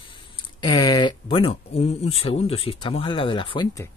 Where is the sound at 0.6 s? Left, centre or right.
Centre.